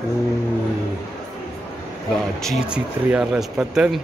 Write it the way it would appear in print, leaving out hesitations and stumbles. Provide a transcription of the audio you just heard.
Ooh, the GT3 RS. But then